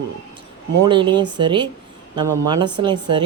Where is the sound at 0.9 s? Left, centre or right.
Centre.